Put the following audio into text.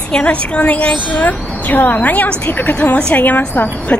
よろしくお願いします。今日は何をしていくかと申し上げますと、こ